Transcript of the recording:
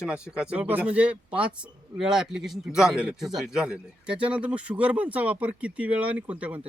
नाशकाचं जवळपास म्हणजे 5 वेळा ॲप्लिकेशन झालेलं, 50 झालेलं आहे. त्याच्यानंतर मग शुगर बनचा वापर किती वेळा आणि कोणत्या कोणत्या?